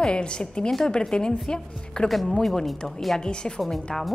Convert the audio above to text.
El sentimiento de pertenencia creo que es muy bonito y aquí se fomenta.